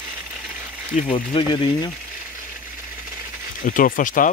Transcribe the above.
E vou devagarinho. Eu estou afastado.